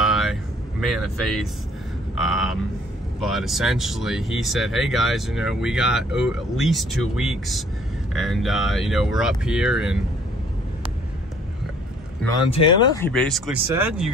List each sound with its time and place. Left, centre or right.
0.0 s vehicle: centre
2.1 s speech: centre
12.4 s speech: left
13.0 s speech: centre